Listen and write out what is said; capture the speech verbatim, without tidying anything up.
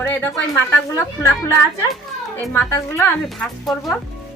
পরে দেখো এই মাথাগুলো খোলা খোলা আছে, এই মাথাগুলো আমি ভাঁজ করব।